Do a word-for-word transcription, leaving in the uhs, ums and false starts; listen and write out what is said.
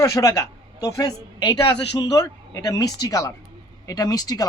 টাকা। তো ফ্রেন্ডস, এইটা আছে সুন্দর, এটা মিষ্টি কালার, এটা মিষ্টি কালার।